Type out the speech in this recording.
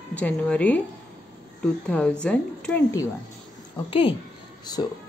January 2021. Okay, so.